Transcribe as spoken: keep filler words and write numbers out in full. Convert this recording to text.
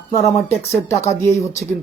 আপনার আমার ট্যাক্সের টাকা দিয়েই হচ্ছে কিন্তু।